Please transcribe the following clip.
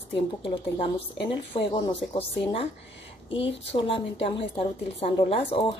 Tiempo que lo tengamos en el fuego no se cocina y solamente vamos a estar utilizando las hojas.